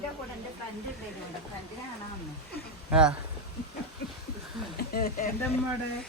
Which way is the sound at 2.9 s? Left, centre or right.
Centre.